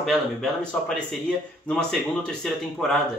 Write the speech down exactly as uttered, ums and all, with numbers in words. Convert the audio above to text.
Bellamy. O Bellamy só apareceria numa segunda ou terceira temporada.